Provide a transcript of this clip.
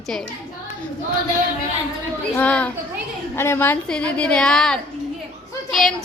છે. હા, અને માનસી દીદીને હાથ કેમ?